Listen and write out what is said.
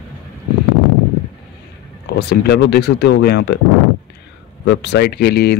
और सिंपली आप लोग देख सकते होगे यहाँ पे वेबसाइट के लिए।